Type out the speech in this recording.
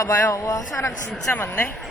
봐요. 와, 사람 진짜 많네.